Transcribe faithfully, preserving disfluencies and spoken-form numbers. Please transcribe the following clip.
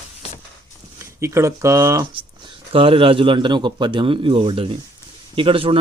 ఇక్కడ కా కారిరాజులు అంటేనే ఒక పద్యం ఇవ్వబడ్డది. ఇక్కడ చూడండి.